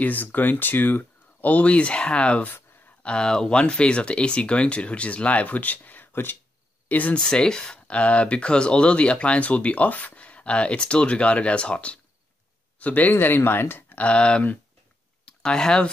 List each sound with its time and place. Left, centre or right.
0.0 s speech: left
3.1 s speech: centre; by 7.2 s left
7.2 s speech: centre; by 13.9 s left
13.9 s speech: left